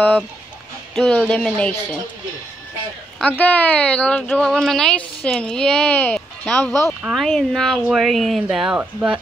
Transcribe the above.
Do elimination. Okay, let's do elimination. Yay! Now vote. I am not worrying about, but.